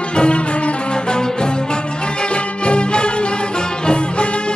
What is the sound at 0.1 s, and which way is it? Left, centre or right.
Music, left.